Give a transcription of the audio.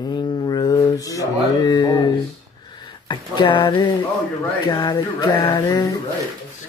Real shit. I got it. Oh, you're right. Got it, You're right. Got it. You're right.